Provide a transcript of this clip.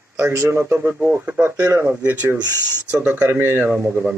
Także no to by było chyba tyle, no wiecie już co do karmienia, no mogę wam